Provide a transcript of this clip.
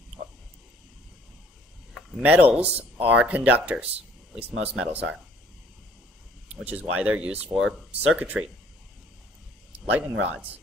Metals are conductors. At least most metals are, which is why they're used for circuitry, lightning rods.